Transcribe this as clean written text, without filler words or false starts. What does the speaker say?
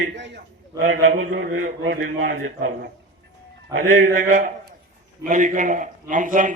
Double road నిర్మాణం చేస్తా ఉన్నాం. అదేవిధంగా మరి ఇక్కడ నంసాన్.